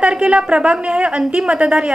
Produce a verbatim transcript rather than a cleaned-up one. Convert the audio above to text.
तारखेला प्रभागनिहाय अंतिम मतदार.